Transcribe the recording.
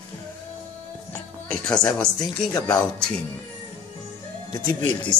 Because I was thinking about him, that he built this.